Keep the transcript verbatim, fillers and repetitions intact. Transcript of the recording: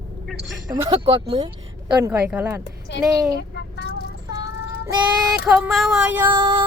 มากวักมือเอิ้นข่อยเขาล้านเน่ เน่고마워요.